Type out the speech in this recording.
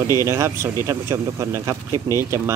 วัสดีนะครับ สวัสดีท่านผู้ชมทุกคนนะครับ คลิปนี้จะมา